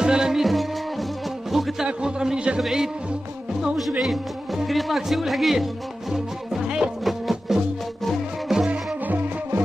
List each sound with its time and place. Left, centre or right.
0.0 s music: centre
1.9 s a sound: centre
2.6 s speech: centre
4.6 s speech: centre
6.1 s music: centre
8.6 s music: right